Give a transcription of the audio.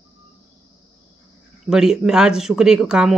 बढ़िया, आज शुक्र है काम।